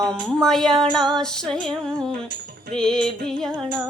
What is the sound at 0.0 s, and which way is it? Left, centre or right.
Music, centre.